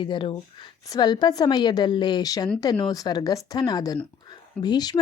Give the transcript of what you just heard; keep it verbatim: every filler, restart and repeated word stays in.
ಸ್ವಲ್ಪ ಸಮಯದಲ್ಲೇ ಶಂತನು ಸ್ವರ್ಗಸ್ಥನಾದನು. ಭೀಷ್ಮ.